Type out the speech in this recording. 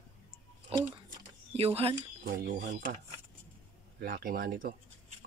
Oh, Johan. May yuhan pa. Lucky man ito.